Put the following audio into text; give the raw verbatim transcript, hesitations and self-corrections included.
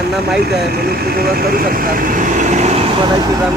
त्यांना माहीत आहे म्हणून ते थोडं करू शकतात. तुम्हाला श्रीराम.